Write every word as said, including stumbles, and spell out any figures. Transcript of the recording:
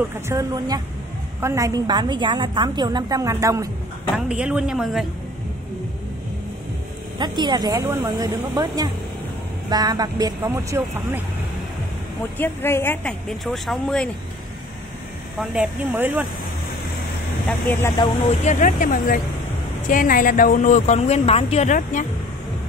Cả sơn luôn nha. Con này mình bán với giá là tám triệu năm trăm ngàn đồng này, trắng đĩa luôn nha mọi người. Rất chi là rẻ luôn mọi người, đừng có bớt nha. Và đặc biệt có một siêu phẩm này, một chiếc giê ét này, biển số sáu mươi này, còn đẹp như mới luôn. Đặc biệt là đầu nồi chưa rớt nha mọi người. Xe này là đầu nồi còn nguyên bán chưa rớt nhá.